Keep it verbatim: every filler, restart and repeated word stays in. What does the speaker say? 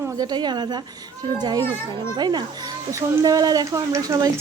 মজাটাই আলাদা, সেটা যাই হোক না কেন, তাই না? তো সন্ধ্যাবেলা দেখো আমরা সবাই।